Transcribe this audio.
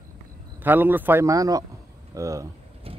ຖ້າລົງລົດໄຟມາເນາະ.